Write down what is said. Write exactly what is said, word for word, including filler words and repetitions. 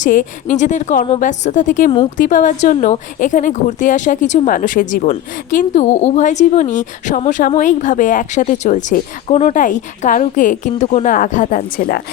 নিজেদের কর্মব্যস্ততা থেকে মুক্তি পাওয়ার জন্য এখানে ঘুরতে আসা কিছু মানুষের জীবন। কিন্তু উভয় জীবনই সমসাময়িকভাবে একসাথে চলছে, কোনোটাই কারুকে কিন্তু কোনো আঘাত আনছে না।